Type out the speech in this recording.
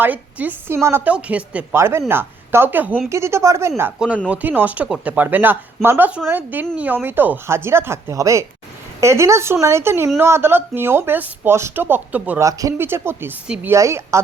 বাড়ির ত্রিসীমানাতেও ঘেঁষতে পারবেন না, কাউকে হুমকি দিতে পারবেন না, কোনো নথি নষ্ট করতে পারবেন না। মামলার শুনানির দিন নিয়মিত হাজিরা থাকতে হবে। এদিনের শুনানিতে নিম্ন আদালত নিয়েও বেশ স্পষ্ট বক্তব্য রাখেন বিচারপতি। সিবিআই।